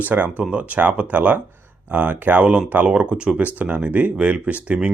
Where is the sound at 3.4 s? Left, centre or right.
Right.